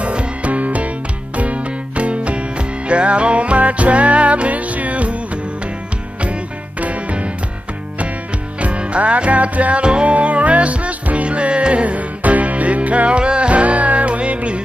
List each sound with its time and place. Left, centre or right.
0.0 s music: right
6.8 s music: right
8.5 s music: right
9.8 s music: right
10.1 s music: right